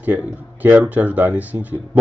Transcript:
Quero te ajudar nesse sentido.